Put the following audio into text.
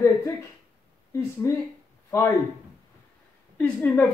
Tik ismi fail. İsmi.